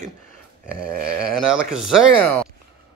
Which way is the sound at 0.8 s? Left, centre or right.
Right.